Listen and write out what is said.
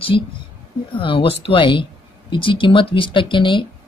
जी वस्तू आहे तिची किंमत 20 टक्क्याने.